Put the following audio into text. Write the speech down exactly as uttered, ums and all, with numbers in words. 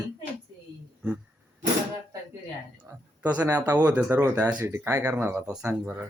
खायचंय. घरी आले. तसं नाही, आता होते तर होते ॲसिडिटी, काय करणार आता सांग बरं.